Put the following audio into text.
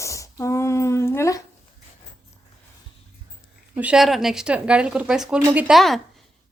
ಎಲ್ಲ ಹುಷಾರು. ನೆಕ್ಸ್ಟ್ ಗಾಡೀಲಿ ಕುರ್ಪಾಯಿ. ಸ್ಕೂಲ್ ಮುಗೀತಾ?